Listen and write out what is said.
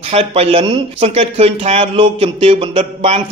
ខេត្តបៃលិន សង្កេតឃើញថា លោកជំទាវបណ្ឌិតបាន